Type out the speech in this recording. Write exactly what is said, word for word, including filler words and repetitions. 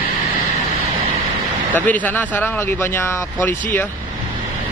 Tapi di sana sekarang lagi banyak polisi ya.